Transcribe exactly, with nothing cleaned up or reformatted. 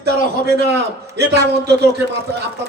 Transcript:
দ্বারা হবে না, এটা অন্তত ওকে মাথা আপনাদের।